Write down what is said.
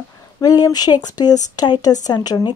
William Shakespeare's Titus Andronicus.